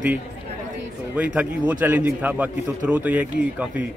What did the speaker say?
थी, तो वही था कि वो चैलेंजिंग था। बाकी तो थ्रो तो ये है कि काफ़ी।